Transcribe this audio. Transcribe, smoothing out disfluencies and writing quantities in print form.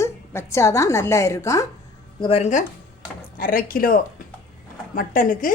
வச்சாதான் நல்லா இருக்கும். இங்கே பாருங்கள், 1/2 கிலோ மட்டனுக்கு.